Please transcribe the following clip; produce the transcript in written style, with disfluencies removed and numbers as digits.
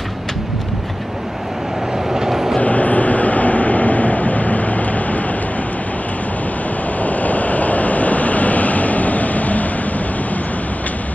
(no speech)